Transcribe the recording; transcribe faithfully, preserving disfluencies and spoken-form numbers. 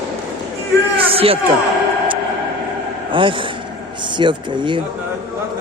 Сетка. Ах, сетка и.